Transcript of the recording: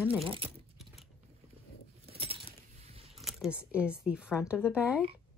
A minute. This is the front of the bag.